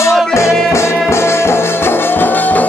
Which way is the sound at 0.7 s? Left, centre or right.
Left.